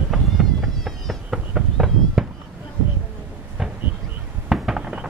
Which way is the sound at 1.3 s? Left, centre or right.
Centre.